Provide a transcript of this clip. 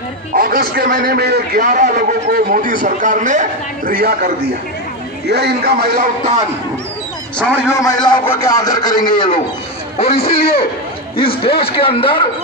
अगस्त के महीने में 11 लोगों को मोदी सरकार ने रिहा कर दिया। यह इनका महिला उत्थान, समझ लो महिलाओं का क्या आदर करेंगे ये लोग। और इसीलिए इस देश के अंदर।